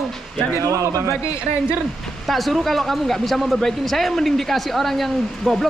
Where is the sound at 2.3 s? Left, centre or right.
Centre.